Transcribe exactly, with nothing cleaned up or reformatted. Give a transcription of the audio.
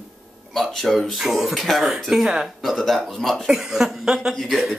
macho sort of characters. Yeah. Not that that was macho, but you, you get the